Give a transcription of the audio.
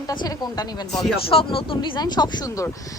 কোনটা ছেড়ে কোনটা নেবেন বলেন? সব নতুন ডিজাইন, সব সুন্দর।